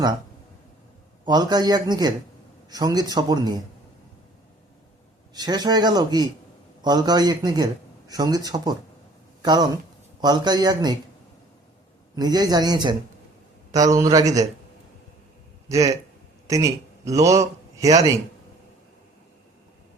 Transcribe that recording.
অলকা ইয়াগনিকের সঙ্গীত সফর নিয়ে। শেষ হয়ে গেল কি অলকা ইয়াগনিকের সঙ্গীত সফর? কারণ অলকা ইয়াগনিক নিজেই জানিয়েছেন তার অনুরাগীদের যে তিনি লো হিয়ারিং।